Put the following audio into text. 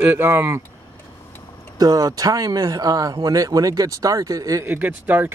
The time when it gets dark, it gets dark.